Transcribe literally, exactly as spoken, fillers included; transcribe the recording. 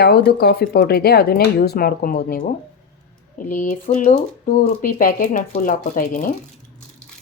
ಯಾವುದು coffee powder ಇದೆ ಅದನ್ನೇ ಯೂಸ್ ಮಾಡ್ಕೊಬೋದು ನೀವು. ಇಲ್ಲಿ full two rupee packet ನಾನು ಫುಲ್ ಹಾಕ್ಕೋತಾ ಇದ್ದೀನಿ.